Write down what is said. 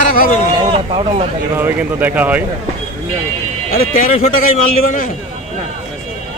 এভাবে কিন্তু দেখা হয়। আরে 1300 টাকায় মাল নেবে না।